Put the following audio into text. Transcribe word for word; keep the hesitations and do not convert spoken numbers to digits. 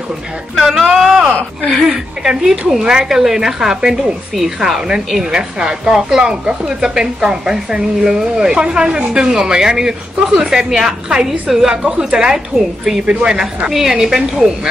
คนแพ็คโนโน่ ไปกันที่ถุงแรกกันเลยนะคะ เป็นถุงสีขาวนั่นเองนะคะ ก็กล่องก็คือจะเป็นกล่องไปรษณีย์เลย ค่อนข้างจะดึงออกมายากนิดนึงก็คือเซตเนี้ยใครที่ซื้อก็คือจะได้ถุงฟรีไปด้วยนะคะ นี่อันนี้เป็นถุงนะ